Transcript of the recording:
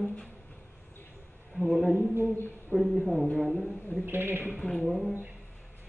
Nkabona nyine ko yihangana, ariko yari afite ububabare.